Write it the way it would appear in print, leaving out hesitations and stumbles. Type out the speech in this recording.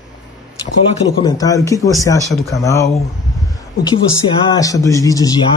Coloque no comentário o que você acha do canal, o que você acha dos vídeos de